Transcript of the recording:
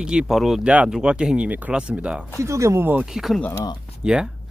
이게 바로 내가 안 들고 갈게 형님이 큰일 났습니다. 키조개 뭐키 크는 거 아나? 예?